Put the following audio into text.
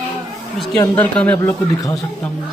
इसके अंदर का मैं आप लोग को दिखा सकता हूँ।